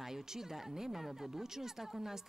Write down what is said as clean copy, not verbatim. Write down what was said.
Znajući da nemamo budućnost ako nastavimo.